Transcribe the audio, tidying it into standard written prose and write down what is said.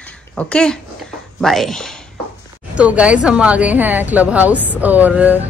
Okay bye. तो guys हम आ गए हैं क्लब हाउस और।